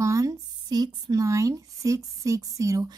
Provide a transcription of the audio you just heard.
169660।